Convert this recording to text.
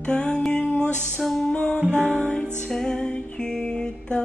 但願沒什麼拉扯與。